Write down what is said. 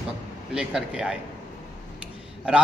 लेकर के आए।